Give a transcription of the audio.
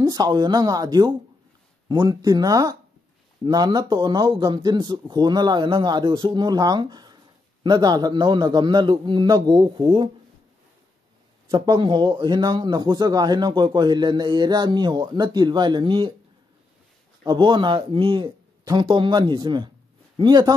Sao yo na nga diu. Mun tina na natoh nau gamtin khu na la yo na nga diu Sugnu lhang na dalhat nau na gam na lu na go khu. Chapang ho hinang na khosaga hinang koi koi hile na area mi ho na tilvai le mi abona mi thangtom ngan hi sime. Mi athang.